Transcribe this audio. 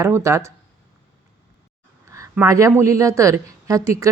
होतात. माझ्या मुलीला तर ह्या तिखट.